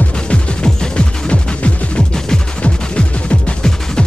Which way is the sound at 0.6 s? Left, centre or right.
Centre.